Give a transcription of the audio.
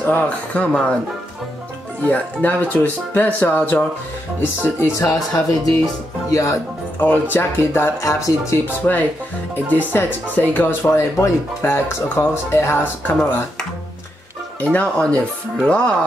Oh, come on. Yeah, now to special Ultra, it has having this, yeah, old jacket that absolutely tips way. In this set, same goes for a body packs, of course, it has camera. And now on the floor.